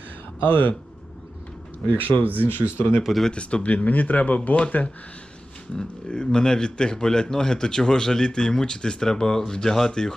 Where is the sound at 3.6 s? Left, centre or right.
Left.